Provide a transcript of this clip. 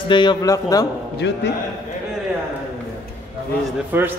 Day of lockdown duty. This is the first.